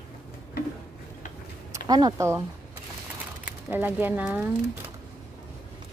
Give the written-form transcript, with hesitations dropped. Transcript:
Ano to? Lalagyan ng